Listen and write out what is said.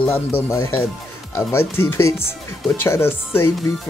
land on my head, and my teammates were trying to save me from.